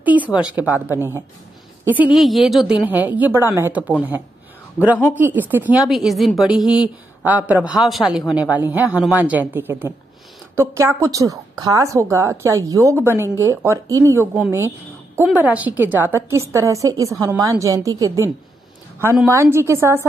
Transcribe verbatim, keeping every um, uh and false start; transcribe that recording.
तीस वर्ष के बाद बने हैं। इसीलिए ये जो दिन है ये बड़ा महत्वपूर्ण है। ग्रहों की स्थितियां भी इस दिन बड़ी ही प्रभावशाली होने वाली हैं हनुमान जयंती के दिन। तो क्या कुछ खास होगा, क्या योग बनेंगे और इन योगों में कुंभ राशि के जातक किस तरह से इस हनुमान जयंती के दिन हनुमान जी के साथ